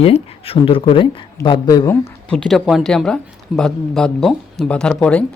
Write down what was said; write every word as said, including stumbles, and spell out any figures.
সুন্দর করে বাঁধবো এবং প্রতিটা পয়েন্টে আমরা বাঁধবো। বাঁধার পরে।